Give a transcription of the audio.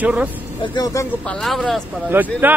Churros. Es que no tengo palabras para decirlo.